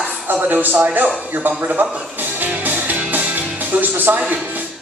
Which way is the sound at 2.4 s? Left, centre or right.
Right.